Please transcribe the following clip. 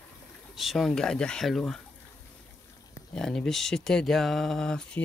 شلون قاعدة حلوة، يعني بالشتاء دافية.